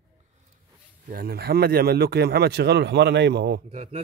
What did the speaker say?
يعني محمد يعمل لكم إيه؟ محمد شغالة الحماره نايمة اهو. انت.